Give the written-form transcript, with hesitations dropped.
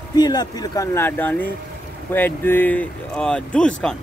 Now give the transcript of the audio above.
Anpil, anpil kann ladan li, prè de 12 kann.